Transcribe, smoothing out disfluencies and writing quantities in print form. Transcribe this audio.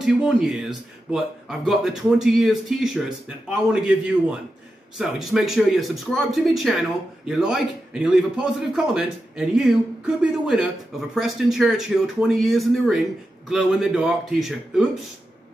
21 years, but I've got the 20 years t-shirts that I want to give you one. So just make sure you subscribe to my channel, you like, and you leave a positive comment, and you could be the winner of a Preston Churchill 20 years in the ring glow-in-the-dark t-shirt. Oops.